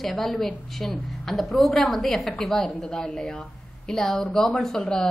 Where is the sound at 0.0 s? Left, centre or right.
Centre.